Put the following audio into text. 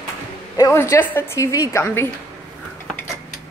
It was just the TV, Gumby.